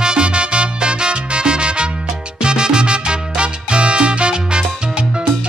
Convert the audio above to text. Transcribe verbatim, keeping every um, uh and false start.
(no speech)